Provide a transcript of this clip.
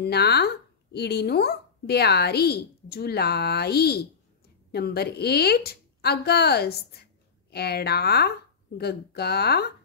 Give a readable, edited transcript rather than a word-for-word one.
ना ईड़ी नू बिहारी, जुलाई। नंबर 8 अगस्त, ऐड़ा गग्गा।